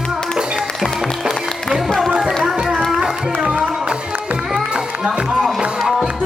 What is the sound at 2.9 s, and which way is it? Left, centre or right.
Run, right.